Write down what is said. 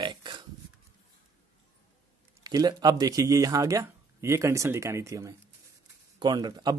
Back, clear. अब देखिए ये यहाँ आ गया, ये कंडीशन लेके आनी थी हमें कॉर्नर। अब।